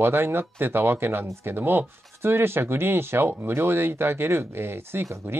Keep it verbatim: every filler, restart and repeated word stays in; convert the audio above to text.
話題になってたわけなんですけども、普通列車グリーン車を無料でいただける、えー、スイカグリ